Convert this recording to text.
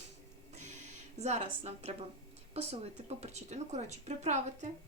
Зараз нам треба посолити, поперчити, ну, коротше, приправити.